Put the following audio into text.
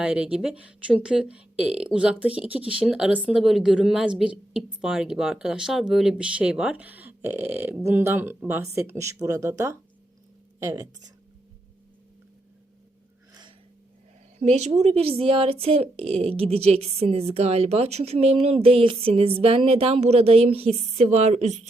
Gibi. Çünkü uzaktaki iki kişinin arasında böyle görünmez bir ip var gibi arkadaşlar. Böyle bir şey var. Bundan bahsetmiş burada da. Evet. Mecburi bir ziyarete gideceksiniz galiba. Çünkü memnun değilsiniz. Ben neden buradayım hissi var.